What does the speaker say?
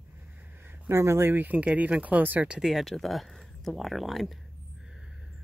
Normally we can get even closer to the edge of the water line.